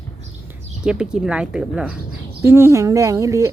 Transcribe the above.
เก็บไปกินหลายเติบแล้วปีนี้แห้งแล้งอีหลี